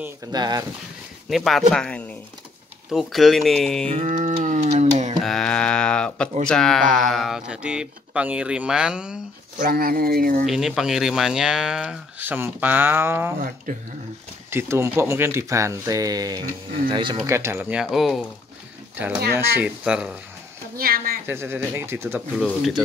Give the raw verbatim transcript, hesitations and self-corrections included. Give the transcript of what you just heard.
Bentar. Ini patah ini. Tugel ini. Hmm, ini. Nah, pecah. Jadi pengiriman kurang anu ini. Ini pengirimannya sempal. Waduh. Ditumpuk mungkin dibanting. Hmm. Tapi semoga dalamnya, oh, dalamnya siter. Dalamnya aman. Ini ditutup dulu, ditutup.